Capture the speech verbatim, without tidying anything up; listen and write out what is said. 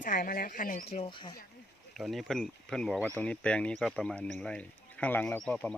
จ่ายมาแล้วค่ะหนึ่งกิโลค่ะ ตอนนี้เพื่อนเพื่อนบอกว่าตรงนี้แปลงนี้ก็ประมาณหนึ่งไร่ ข้างหลังเราก็ประมาณ